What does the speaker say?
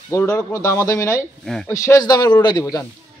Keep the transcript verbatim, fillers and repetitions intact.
গরুটার কোনো দামাদামি নাই, হ্যাঁ। ওই শেষ দামের গরুটা দিব জান।